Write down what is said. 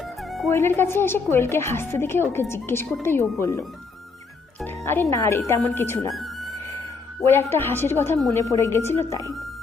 কোয়েলের কাছে এসে কোয়েলকে হাসতে দেখে ওকে জিজ্ঞেস করতেই ও বলল, আরে না রে, তেমন কিছু না, ওই একটা হাসির কথা মনে পড়ে গেছিল তাই।